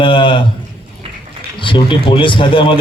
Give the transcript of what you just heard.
शेवटी पोलीस खात्यामध्ये.